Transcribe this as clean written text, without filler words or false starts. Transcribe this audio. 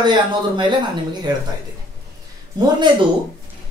ಅನ್ನೋದ್ರ ಮೇಲೆ ನಾನು ನಿಮಗೆ ಹೇಳ್ತಾ ಇದ್ದೀನಿ. ಮೂರನೇದು,